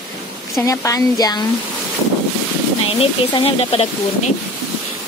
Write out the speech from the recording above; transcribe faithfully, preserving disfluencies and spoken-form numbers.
Pisangnya panjang. Nah, ini pisangnya udah pada kuning.